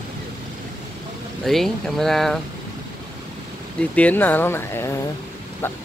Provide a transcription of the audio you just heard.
Đấy, camera đi tiến là nó lại.